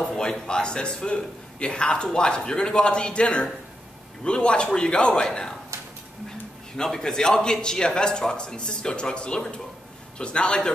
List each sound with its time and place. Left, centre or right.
0.0 s a man's voice: centre
6.8 s a man's voice: centre